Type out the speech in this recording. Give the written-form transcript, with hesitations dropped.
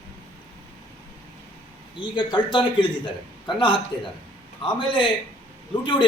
ಈಗ ಕಳ್ತನಕ್ಕೆ ಇಳಿದಿದ್ದಾರೆ, ಕನ್ನ ಹಾಕ್ತಾ ಇದ್ದಾರೆ, ಆಮೇಲೆ ಲೂಟಿ ಹೊಡಿ.